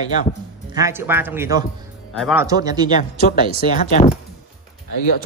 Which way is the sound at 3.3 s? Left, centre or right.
Left.